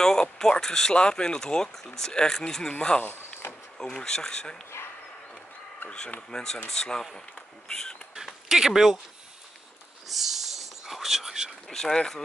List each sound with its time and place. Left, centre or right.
0.0 s speech: centre
3.0 s a sound: left
3.9 s speech: centre
5.9 s speech: left
6.3 s speech: centre
8.2 s a sound: centre
10.0 s whispering: centre
11.7 s speech: centre